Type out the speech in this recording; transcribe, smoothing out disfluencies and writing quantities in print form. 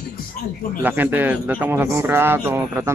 La gente, estamos acá un rato tratando.